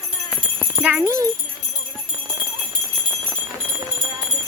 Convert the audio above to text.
गाणी.